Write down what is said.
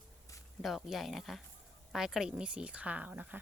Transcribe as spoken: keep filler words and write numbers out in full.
ดอกใหญ่นะคะ ปลายกลีบมีสีขาวนะคะ